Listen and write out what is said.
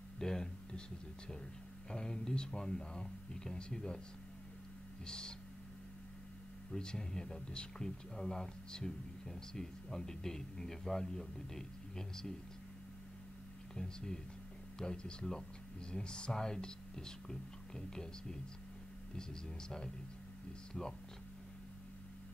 Then this is the theory. And this one now, you can see that this written here that the script alert 2, you can see it on the date, in the value of the date. You can see it. You can see it that it is locked. It's inside the script. Okay, you can see it. This is inside it. It's locked.